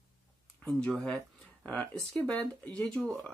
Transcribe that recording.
जो है। इसके बाद ये जो